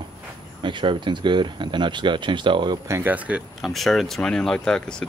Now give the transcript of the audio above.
Make sure everything's good, and then I just gotta change that oil pan gasket. I'm sure it's running like that because